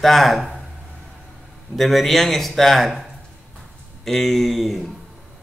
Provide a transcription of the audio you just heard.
Estar.